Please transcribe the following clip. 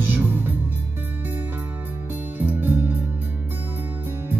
Jour.